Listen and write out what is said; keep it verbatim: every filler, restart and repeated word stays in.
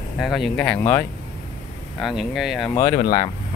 Có những cái hàng mới, à, những cái mới để mình làm.